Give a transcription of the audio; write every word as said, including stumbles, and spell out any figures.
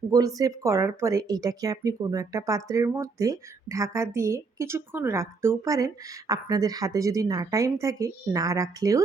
গোল shape করার পরে এটাকে আপনি কোনো একটা পাত্রের মধ্যে ঢাকা দিয়ে কিছুক্ষণ রাখতেও পারেন। আপনাদের হাতে যদি না টাইম থাকে, না রাখলেও।